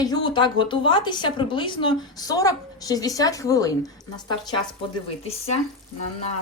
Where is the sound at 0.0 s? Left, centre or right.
Centre.